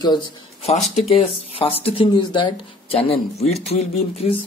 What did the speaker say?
Because first thing is that channel width will be increased.